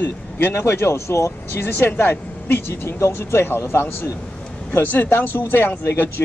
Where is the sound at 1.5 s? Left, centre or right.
Left.